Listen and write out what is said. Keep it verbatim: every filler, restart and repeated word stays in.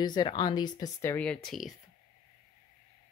Use it on these posterior teeth.